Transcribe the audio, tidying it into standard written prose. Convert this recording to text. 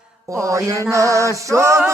Ой, на що?